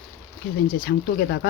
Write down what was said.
그래서 이제 장독에다가.